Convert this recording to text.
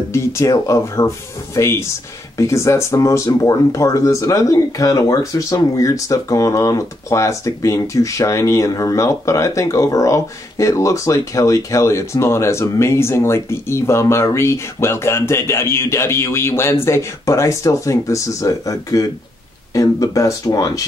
Detail of her face, because that's the most important part of this, and I think it kind of works. There's some weird stuff going on with the plastic being too shiny in her mouth, but I think overall it looks like Kelly Kelly. It's not as amazing like the Eva Marie Welcome to WWE Wednesday, but I still think this is a good and the best one.